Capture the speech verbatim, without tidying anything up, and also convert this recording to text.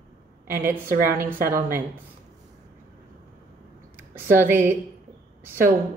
and its surrounding settlements. So they, so.